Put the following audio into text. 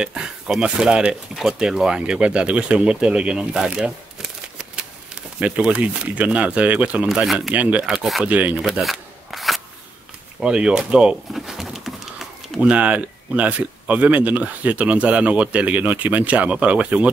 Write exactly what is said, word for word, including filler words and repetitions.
Come affilare il coltello anche, guardate, questo è un coltello che non taglia. Metto così il giornale, questo non taglia neanche a coppa di legno, guardate. Ora io do una, una ovviamente certo non saranno coltelli che noi ci mangiamo, però questo è un coltello.